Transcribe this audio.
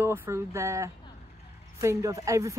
Go through their thing of everything.